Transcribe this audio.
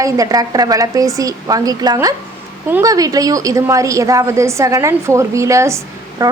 இந்த டிராக்டரை விலை பேசி வாங்கிக்கலாங்க. உங்கள் வீட்லேயும் இது மாதிரி ஏதாவது second hand four wheelers.